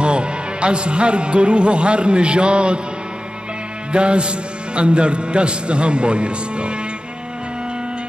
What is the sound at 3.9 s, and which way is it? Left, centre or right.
A man's voice, right.